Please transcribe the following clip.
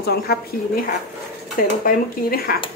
2 ทัพพีนี่ค่ะ ใส่ลงไปเมื่อกี้นี่ค่ะ